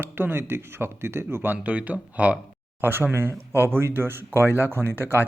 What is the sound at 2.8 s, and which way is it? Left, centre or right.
Speech, right.